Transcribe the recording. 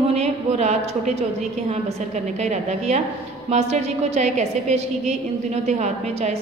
उन्होंने वो रात छोटे चौधरी के यहाँ बसर करने का इरादा किया। मास्टर जी को चाय कैसे पेश की गई? इन दिनों देहात में चाय।